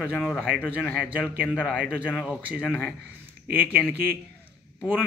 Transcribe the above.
और हाइड्रोजन है, जल के अंदर हाइड्रोजन और ऑक्सीजन है। एक यानी कि पूर्ण।